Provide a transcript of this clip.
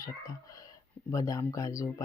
शकता. बदाम, काजू.